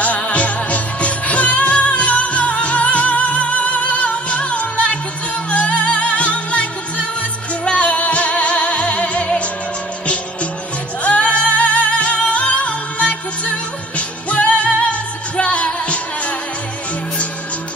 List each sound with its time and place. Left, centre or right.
0.0 s music: left
11.1 s music: left